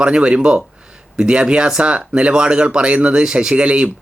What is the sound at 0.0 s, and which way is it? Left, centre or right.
Speech, right.